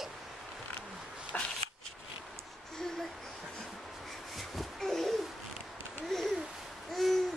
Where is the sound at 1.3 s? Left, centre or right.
Left.